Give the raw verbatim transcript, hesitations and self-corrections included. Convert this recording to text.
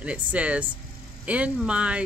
And it says, in my